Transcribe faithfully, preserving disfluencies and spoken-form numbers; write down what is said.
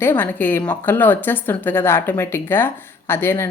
మనకి మొక్కల్లో వచ్చేస్తుంటుంది కదా ఆటోమేటిక్గా, అదేనండి.